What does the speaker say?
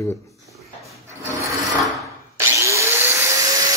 It.